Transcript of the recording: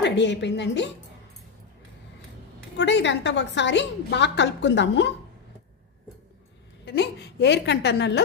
Ready అయిపోయిందండి. కూడా ఇదంతా ఒకసారి బాగా కలుపుకుందాము. ఎయిర్ కంటైనర్లో.